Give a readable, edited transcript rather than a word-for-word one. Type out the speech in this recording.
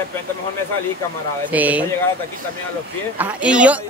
Repente mejor me salí, camarada. Sí. Y empezó a llegar hasta aquí también a los pies. Ah, y yo.